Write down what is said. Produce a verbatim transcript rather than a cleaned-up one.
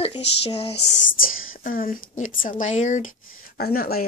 It's just, um, it's a layered, or not layered.